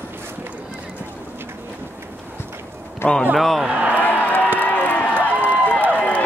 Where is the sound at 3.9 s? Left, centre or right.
Left.